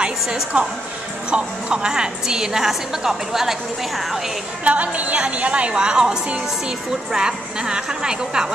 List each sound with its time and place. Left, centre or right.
0.0 s a woman's voice: right; by 4.2 s centre
4.6 s a woman's voice: right